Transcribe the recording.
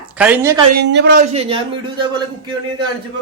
കഴിഞ്ഞ പ്രാവശ്യം ഞാൻ മിഡു ഇതേപോലെ കുക്ക് ചെയ്യണമെങ്കിൽ കാണിച്ചപ്പോ.